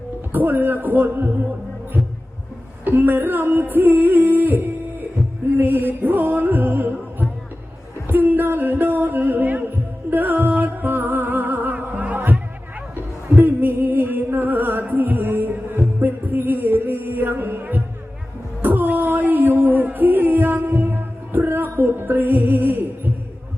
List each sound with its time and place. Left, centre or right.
0.3 s music: right
2.8 s singing: right
5.5 s music: right
18.6 s a sound: right